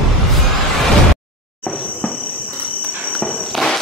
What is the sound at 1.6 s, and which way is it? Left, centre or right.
Insect, left.